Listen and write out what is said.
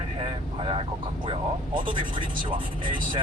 해봐야 할 것 같고요. 어도비 브릿지와 ACI.